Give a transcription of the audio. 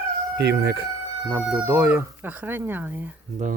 Півник наблюдає. Охраняє. Да.